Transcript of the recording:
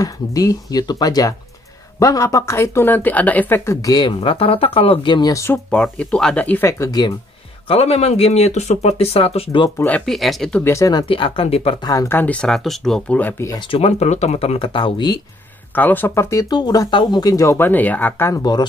Di YouTube aja. Bang, apakah itu nanti ada efek ke game? Rata-rata kalau gamenya support itu ada efek ke game. Kalau memang gamenya itu support di 120 fps, itu biasanya nanti akan dipertahankan di 120 fps. Cuman perlu teman-teman ketahui, kalau seperti itu udah tahu mungkin jawabannya ya, akan boros.